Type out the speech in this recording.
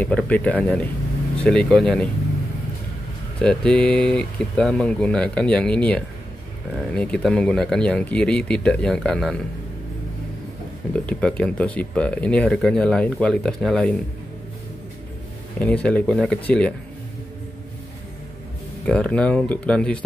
Perbedaannya nih, silikonnya nih. Jadi kita menggunakan yang ini ya. Nah, ini kita menggunakan yang kiri, tidak yang kanan. Untuk di bagian Toshiba ini harganya lain, kualitasnya lain. Ini silikonnya kecil ya, karena untuk transistor.